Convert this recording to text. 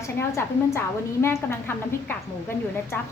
Channel จากเพื่อนๆจ๋าวันนี้แม่กำลังทำน้ำพริกกากหมูกันอยู่นะจ๊ะ